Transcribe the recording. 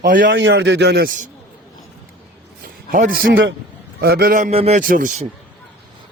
Ayağın yerdeydi Enes. Hadi şimdi ebelenmemeye çalışın.